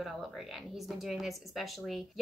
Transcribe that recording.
It all over again. He's been doing this especially.